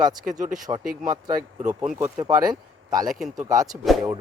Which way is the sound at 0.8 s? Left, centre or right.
Right.